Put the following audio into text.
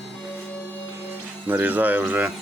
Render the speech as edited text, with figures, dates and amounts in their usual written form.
Нарізаю вже.